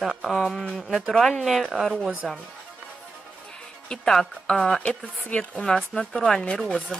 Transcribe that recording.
Натуральная роза. Итак, этот цвет у нас натуральный розовый.